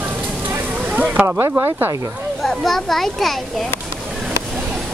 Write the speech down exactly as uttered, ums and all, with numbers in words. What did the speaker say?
Fala bye bye, Tiger. Bye bye, Tiger.